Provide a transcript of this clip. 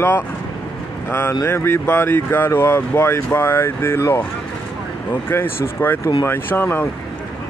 Law, and everybody got to abide by the law. Okay, subscribe to my channel.